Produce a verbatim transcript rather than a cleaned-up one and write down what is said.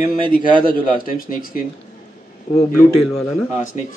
मैं दिखाया था जो last time snake skin, वो ब्लू टेल वाला ना? हाँ, स्नेक।